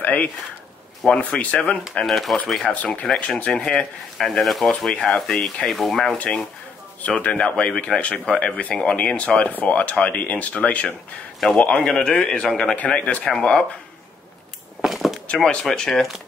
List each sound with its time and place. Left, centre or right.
0.0 s a sound: left
1.1 s speech: left
2.0 s speech: centre
2.7 s speech: left
4.2 s speech: centre
4.9 s speech: centre
6.1 s speech: left
14.8 s a sound: centre
15.6 s speech: centre